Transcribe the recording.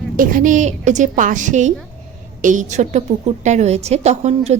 এখানে যে পাশেই এই ছোট্ট পুকুরটা রয়েছে, তখন যদি